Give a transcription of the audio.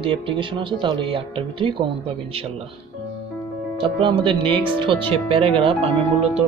Application আসে তাহলে এই 8টার ভিতরেই কমন পাবে ইনশাল্লাহ। তারপর আমাদের নেক্সট হচ্ছে প্যারাগ্রাফ। আমি মূলত